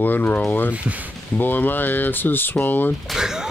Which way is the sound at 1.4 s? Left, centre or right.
Left.